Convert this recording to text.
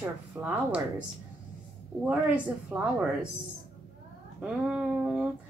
Flowers. Where is the flowers?